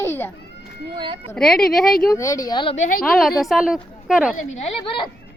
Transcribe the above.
Ready, બેહાઈ ગયું? Ready, હાલો બેહાઈ. હાલો તો ચાલુ કરો. મીરા, હાલે ભરત.